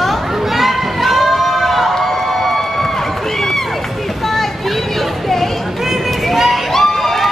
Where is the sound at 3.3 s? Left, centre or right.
Centre.